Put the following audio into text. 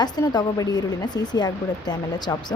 ಜಾಸ್ತಿನೂ ತೊಗೋಬೇಡಿ ಈರುಳ್ಳಿನ, ಸಿಹಿ ಆಗಿಬಿಡುತ್ತೆ ಆಮೇಲೆ ಚಾಪ್ಸು.